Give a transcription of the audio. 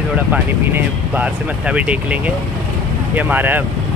थोड़ा पानी पीने बाहर से मत्था भी टेक लेंगे। ये हमारा।